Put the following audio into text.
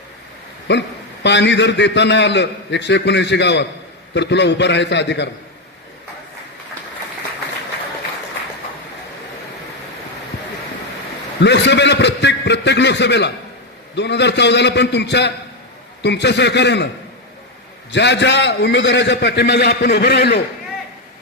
पण पाणी जर देता नाही आलं 179 गावात तर तुला उभं राहायचा अधिकार नाही. लोकसभेला प्रत्येक प्रत्येक लोकसभेला 2014ला पण तुमच्या तुमच्या सहकार्यानं ज्या ज्या उमेदवाराच्या पाठीमागे आपण उभं राहिलो.